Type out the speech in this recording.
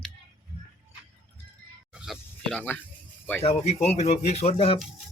ครับพี่น้องมา จากบักพริกผงเป็นบักพริกสดนะครับ